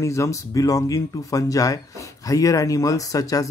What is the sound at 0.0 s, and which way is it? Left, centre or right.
Speech, left.